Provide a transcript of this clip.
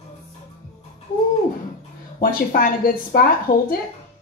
Ooh. Once you find a good spot, hold it.